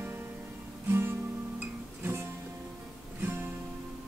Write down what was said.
(no speech)